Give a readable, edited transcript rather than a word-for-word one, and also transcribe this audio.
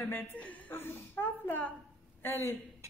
Mettre. Hop là. Allez.